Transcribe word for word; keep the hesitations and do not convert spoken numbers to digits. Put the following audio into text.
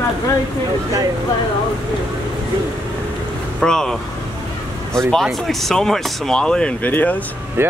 Bro, spots look so much smaller in videos. Yeah.